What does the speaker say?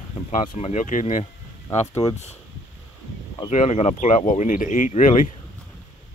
And plant some manioc in there afterwards. I was only going to pull out what we need to eat, really.